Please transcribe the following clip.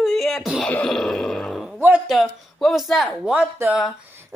Yeah. What the? What was that? What the?